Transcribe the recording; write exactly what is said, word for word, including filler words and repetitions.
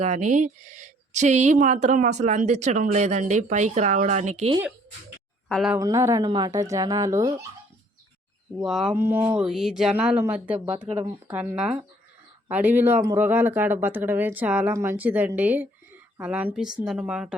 కానీ చెయ్యి మాత్రం అసలు అందించడం లేదండి పైకి రావడానికి. అలా ఉన్నారన్నమాట జనాలు. వామ్మో, ఈ జనాల మధ్య బతకడం కన్నా అడవిలో ఆ మృగాల కాడ బతకడమే చాలా మంచిదండి, అలా అనిపిస్తుంది అన్నమాట.